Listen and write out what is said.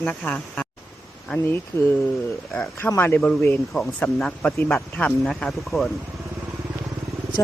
นะคะ อันนี้คือเข้ามาในบริเวณของสำนักปฏิบัติธรรมนะคะทุกคน